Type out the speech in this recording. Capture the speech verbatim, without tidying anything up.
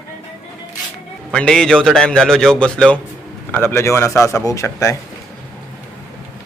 मंडळी, जेवचो टाइम झालो, जेवक बसलो. आज आपलं जेवण असा असा बघू शकताय.